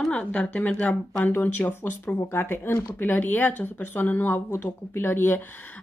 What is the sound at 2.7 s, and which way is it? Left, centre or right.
Speech, left.